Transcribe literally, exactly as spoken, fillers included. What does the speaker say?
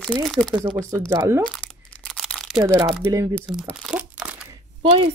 Cinesi ho preso questo giallo, che è adorabile, mi piace un sacco. Poi.